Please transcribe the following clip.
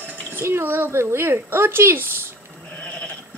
Seemed a little bit weird. Oh, jeez.